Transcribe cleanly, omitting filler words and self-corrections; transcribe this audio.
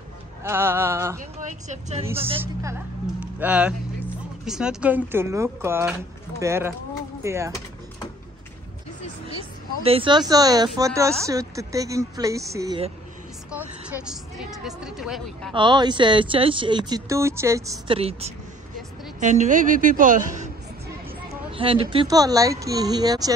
It's not going to look better. Yeah. There's also a photo shoot taking place here. It's called Church Street, the street where we are. Oh, it's a Church 82 Church Street. And maybe people like it here.